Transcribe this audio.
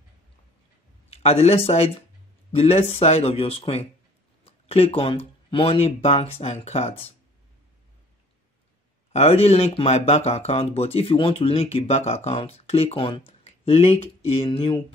At the left side of your screen, click on Money, Banks and Cards. I already linked my bank account, but if you want to link a bank account, click on Link a new.